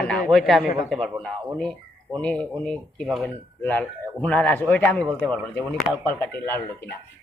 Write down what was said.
না, ওইটা আমি বলতে পারবো না। উনি উনি উনি কীভাবে ওনার আসে ওইটা আমি বলতে পারবো না যে উনি কলকাঠি লাড়লো কিনা।